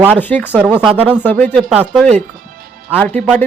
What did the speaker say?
वार्षिक सर्वसाधारण सभेचे प्रास्ताविक RT Patil.